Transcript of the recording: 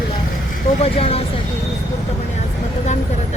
तो बजावण्यासाठी उत्स्फूर्तपणे आज मतदान करत.